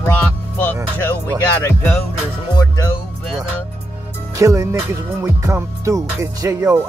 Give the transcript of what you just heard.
Rock, fuck Joe, we gotta go. There's more dough, better. Killing niggas when we come through. It's J.O.